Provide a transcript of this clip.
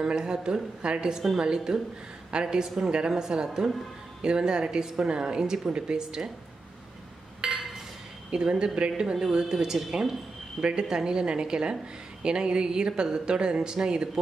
மிளகாத்தூள், அரை டீஸ்பூன் மல்லித்தூள், அரை டீஸ்பூன் கரம் மசாலா தூள், இது வந்து அரை டீஸ்பூன் இஞ்சி பூண்டு பேஸ்ட்டு. இது வந்து ப்ரெட்டு வந்து உதுத்து வச்சுருக்கேன். ப்ரெட்டு தண்ணியில் நினைக்கல, ஏன்னா இது ஈரப்பதத்தோடு இருந்துச்சுன்னா இது.